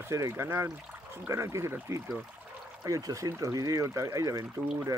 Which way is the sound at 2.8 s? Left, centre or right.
Right.